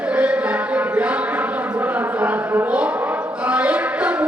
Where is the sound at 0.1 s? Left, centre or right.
Centre.